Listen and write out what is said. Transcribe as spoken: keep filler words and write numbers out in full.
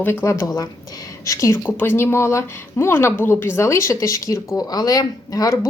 Викладала. Шкірку познімала. Можна було б і залишити шкірку, але гарбуз.